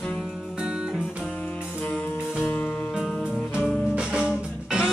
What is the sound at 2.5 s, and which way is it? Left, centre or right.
Music, left.